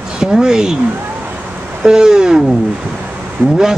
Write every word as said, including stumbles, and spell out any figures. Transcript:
Three old.